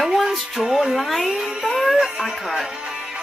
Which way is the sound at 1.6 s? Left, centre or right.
Centre.